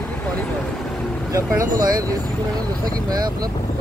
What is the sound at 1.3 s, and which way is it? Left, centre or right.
Speech, right.